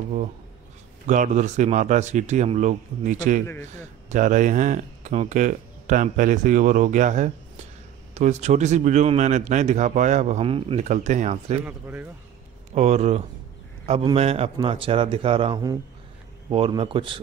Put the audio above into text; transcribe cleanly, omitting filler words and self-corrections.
वो गार्ड उधर से मार रहा है सीटी, हम लोग नीचे जा रहे हैं क्योंकि टाइम पहले से ही ओवर हो गया है। तो इस छोटी सी वीडियो में मैंने इतना ही दिखा पाया। अब हम निकलते हैं यहाँ से। और अब मैं अपना चेहरा दिखा रहा हूँ और मैं कुछ।